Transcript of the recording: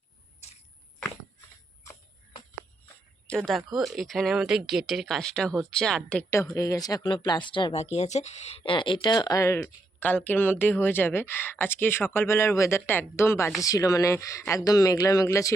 তো দেখো এখানে আমাদের গেটের কাজটা হচ্ছে, অর্ধেকটা হয়ে গেছে, এখনও প্লাস্টার বাকি আছে। এটা আর কালকের মধ্যে হয়ে যাবে। আজকে সকালবেলার ওয়েদারটা একদম বাজে ছিল, মানে একদম মেঘলা মেঘলা ছিল।